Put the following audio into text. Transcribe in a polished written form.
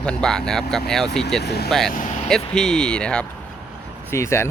พันบาทนะครับกับ L4708 SP นะครับ